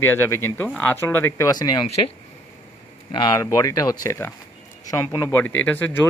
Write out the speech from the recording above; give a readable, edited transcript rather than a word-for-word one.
দেওয়া যাবে কিন্তু। আঁচলটা দেখতে পাচ্ছেন এই অংশে, আর বডিটা হচ্ছে এটা সম্পূর্ণ বডিতে, এটা হচ্ছে।